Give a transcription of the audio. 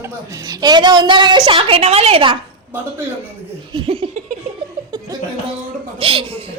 ఏదో ఉందా షాక్ అయినావా లేదా? బట్టతీగ అందుకే. ఇంత కెమెరా కూడా బట్టతీగ.